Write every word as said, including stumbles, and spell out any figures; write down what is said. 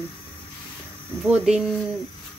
वो दिन।